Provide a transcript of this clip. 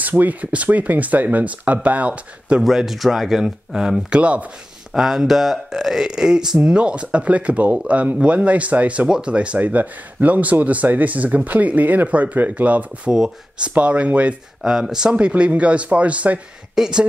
sweeping statements about the Red Dragon glove. And it's not applicable when they say, so what do they say? The longsworders say this is a completely inappropriate glove for sparring with. Some people even go as far as to say it's an